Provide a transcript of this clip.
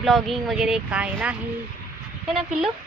Blogging वगैरे काय नाही, हे ना पिल्लू?